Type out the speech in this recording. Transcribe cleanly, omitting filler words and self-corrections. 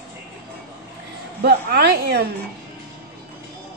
But I am.